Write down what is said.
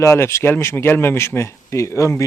Labs gelmiş mi gelmemiş mi bir ön